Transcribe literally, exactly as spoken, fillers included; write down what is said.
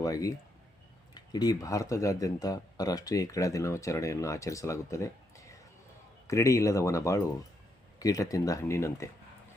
ವಾಗಿ ಇಡೀ ಭಾರತದಾದ್ಯಂತ ರಾಷ್ಟ್ರೀಯ ಕ್ರೀಡಾ ದಿನಾಚರಣೆಯನ್ನು ಆಚರಿಸಲಾಗುತ್ತದೆ. ಕ್ರೀಡೆ ಇಲ್ಲದವನ ಬಾಳು ಕೀಟ ತಿಂದ ಹಣ್ಣಿನಂತೆ.